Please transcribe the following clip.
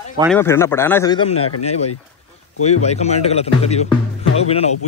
पानी में फिरना पड़ा है ना सभी, तुमने करनी आई भाई। कोई भी भाई कमेंट गलत ना करियो, आओ बिना ना।